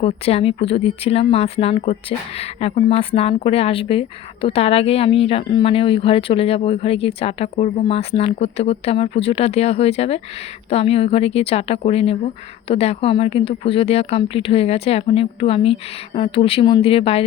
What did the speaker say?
করছে, আমি পুজো দিচ্ছিলাম, মা স্নান করছে। এখন মা স্নান করে আসবে, তো তার আগেই আমি মানে ওই ঘরে চলে যাব। ওই ঘরে গিয়ে চাটা করব। মা স্নান করতে করতে আমার পুজোটা দেওয়া হয়ে যাবে, তো আমি ওই ঘরে গিয়ে চাটা করে নেব। তো দেখো আমার কিন্তু পুজো দেওয়া কমপ্লিট হয়ে গেছে। এখন একটু আমি তুলসী মন্দিরের বাইরে।